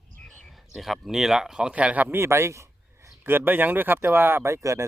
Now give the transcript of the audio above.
นี่ครับนี่ละของแท้ครับมีใบ เกิดใบหยังด้วยครับ แต่ว่าใบเกิดเนี่ย